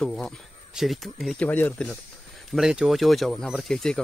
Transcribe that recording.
പോകണം. ശരിക്കും എനിക്ക് വഴി നിർത്തില്ല. നമ്മളിങ്ങനെ ചോദിച്ചോ പോകുന്നത്. അവിടെ ചേച്ചിയൊക്കെ.